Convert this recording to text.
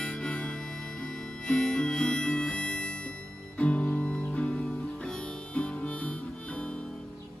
(no speech)